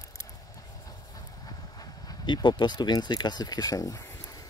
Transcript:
I po prostu więcej kasy w kieszeni.